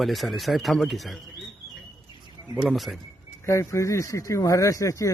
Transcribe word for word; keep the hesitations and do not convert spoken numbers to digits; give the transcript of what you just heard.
चालेल चालेल साहेब, थांबा की साहेब, बोला ना साहेब. काही परिस्थिती महाराष्ट्राची.